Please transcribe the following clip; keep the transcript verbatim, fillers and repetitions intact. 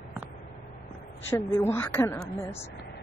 Shouldn't be walking on this.